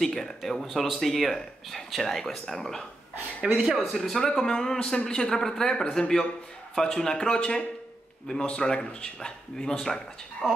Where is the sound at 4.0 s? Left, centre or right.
Centre.